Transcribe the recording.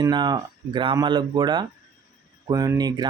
చిన్న గ్రామాలకు కూడా కొన్ని.